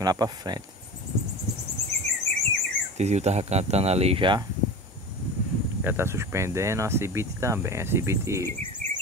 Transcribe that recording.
Lá pra frente. O Tizil tava cantando ali já. Já tá suspendendo. A Cibite também. A Cibite.